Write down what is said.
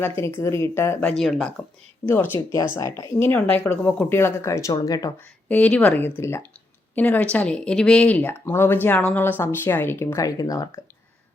നീളത്തിന് കീറിയിട്ട് ബജി ഉണ്ടാക്കും. ഇത് കുറച്ച് വ്യത്യാസമായിട്ട് ഇങ്ങനെ ഉണ്ടാക്കി കൊടുക്കുമ്പോൾ കുട്ടികളൊക്കെ കഴിച്ചോളും കേട്ടോ. എരിവറിയത്തില്ല. ഇങ്ങനെ കഴിച്ചാലേ എരിവേ ഇല്ല. മുളക് ബജി ആണോ എന്നുള്ള സംശയമായിരിക്കും കഴിക്കുന്നവർക്ക്.